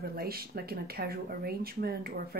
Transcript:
Relation, like in a casual arrangement or a